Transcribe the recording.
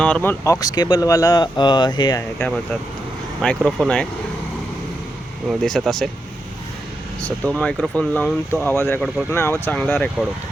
Normal ox केबलवाला हे आहे, काय म्हणतात, मायक्रोफोन आहे, दिसत असेल. सो तो मायक्रोफोन लावून तो आवाज रेकॉर्ड करतो ना, आवाज चांगला रेकॉर्ड होतो.